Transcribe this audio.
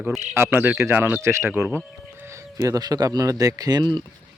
আপনাদেরকে জানানোর চেষ্টা করব। প্রিয় দর্শক, আপনারা দেখেন।